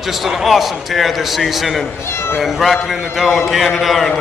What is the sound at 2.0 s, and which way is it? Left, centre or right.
Speech, left.